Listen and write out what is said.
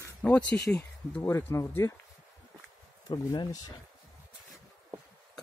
Ну вот тихий дворик на Урде. Прогулялись.